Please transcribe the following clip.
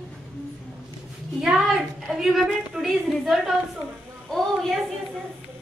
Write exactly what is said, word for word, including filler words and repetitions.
Yeah, I remember today's result also. Oh, yes, yes, yes.